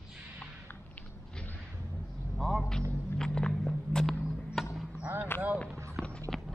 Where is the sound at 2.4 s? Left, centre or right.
Centre.